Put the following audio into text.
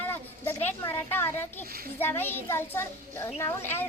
The great Maratha warrior king Jijabai is also known as.